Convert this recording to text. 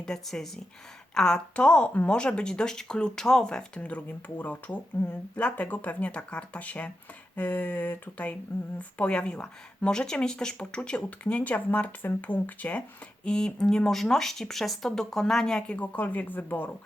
Decyzji. A to może być dość kluczowe w tym drugim półroczu, dlatego pewnie ta karta się tutaj pojawiła. Możecie mieć też poczucie utknięcia w martwym punkcie i niemożności przez to dokonania jakiegokolwiek wyboru.